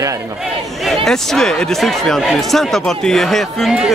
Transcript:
Regjeringa? SV er distriktsfiendtlig. Senterpartiet har